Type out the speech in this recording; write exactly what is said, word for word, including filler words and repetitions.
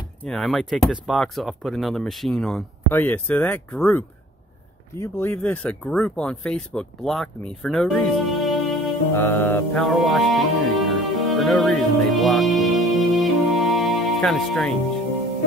You know, I might take this box off, put another machine on. Oh yeah, so that group, do you believe this? A group on Facebook blocked me for no reason. Uh, Powerwash Community Group. For no reason, they blocked me. It's kind of strange.